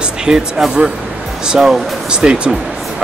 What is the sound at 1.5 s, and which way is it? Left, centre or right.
Speech, centre.